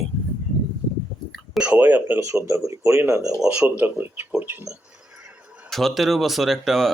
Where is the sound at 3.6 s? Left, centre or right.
Right.